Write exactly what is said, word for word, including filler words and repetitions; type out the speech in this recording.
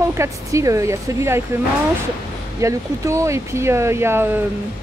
Ou quatre styles. Il y a celui-là avec le manche, il y a le couteau et puis euh, il y a euh,